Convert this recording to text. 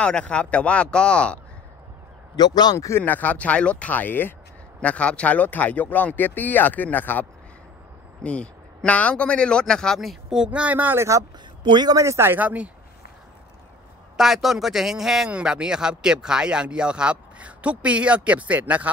นะครับ แต่ว่าก็ ยกล่องขึ้นนะครับ ใช้รถไถ นะครับ ใช้รถไถยกล่องเตี้ยๆขึ้นนะครับ นี่น้ำก็ไม่ได้ลดนะครับ นี่ปลูกง่ายมากเลยครับ ปุ๋ยก็ไม่ได้ใส่ครับนี่ ใต้ต้นก็จะแห้งๆแบบนี้ครับ เก็บขายอย่างเดียวครับ ทุกปีที่เราเก็บเสร็จนะครับ